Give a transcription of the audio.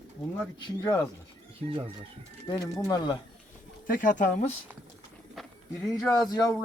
Bunlar ikinci ağızlar. İkinci ağızlar. Benim bunlarla tek hatamız birinci ağız yavru.